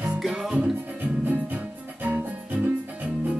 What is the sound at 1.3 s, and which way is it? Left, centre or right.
Music, right.